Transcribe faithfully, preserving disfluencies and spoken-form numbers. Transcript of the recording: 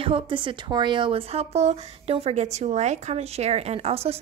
I hope this tutorial was helpful. Don't forget to like, comment, share, and also